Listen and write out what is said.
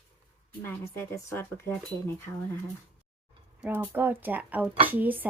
มาก็ใส่แต่ซอสมะเขือเทศให้เขานะคะ เราก็จะเอาชีสใส่